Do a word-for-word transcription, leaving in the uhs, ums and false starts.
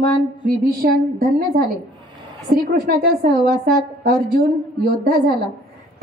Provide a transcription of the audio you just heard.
हनुमान, विभीषण धन्य झाले. श्रीकृष्णाच्या सहवासात अर्जुन योद्धा झाला.